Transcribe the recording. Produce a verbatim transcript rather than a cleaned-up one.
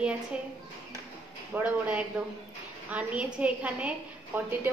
আছে বড় বড় একদম। আর নিয়েছে এখানে পটেটো।